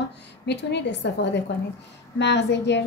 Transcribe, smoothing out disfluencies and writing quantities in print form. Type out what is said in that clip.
می‌تونید استفاده کنید. مغز.